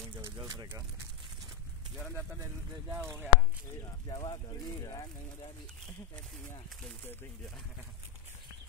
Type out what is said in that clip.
Jauh-jauh mereka. Dia orang datang dari jauh ya, Iya, dari Jawa sini India. Kan, yang udah di settingnya. Dari setting dia.